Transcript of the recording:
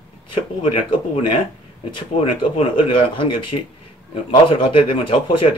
첫 부분이나 끝부분에, 첫 부분이나 끝부분에 어느 관계없이 마우스를 갖다 대면 좌우 표시가.